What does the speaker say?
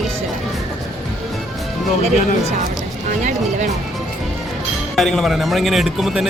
എല്ലാവരും ഇരുന്ന് ചാവട്ടെ. ആ, ഞാൻ ഇടുന്നില്ല, വേണോ? കാര്യങ്ങൾ പറയാം. നമ്മളിങ്ങനെ എടുക്കുമ്പോൾ തന്നെ.